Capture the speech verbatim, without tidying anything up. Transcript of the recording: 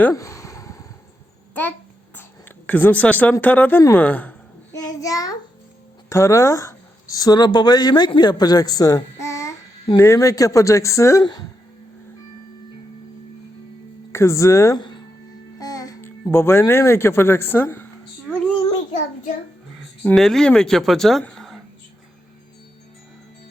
Kızım saçlarını taradın mı? Neden? Tara. Sonra babaya yemek mi yapacaksın? Ne yemek yapacaksın? Kızım. Babaya ne yemek yapacaksın? Bunu yemek yapacağım. Neli yemek yapacaksın?